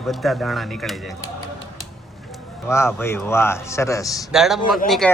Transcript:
બધા દાણા નીકળી જાય. વાહ ભાઈ વાહ, સરસ. દાડમની કઈ.